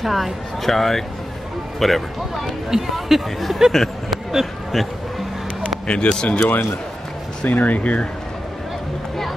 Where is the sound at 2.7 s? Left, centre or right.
Centre.